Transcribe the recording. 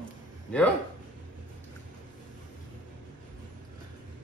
Yeah?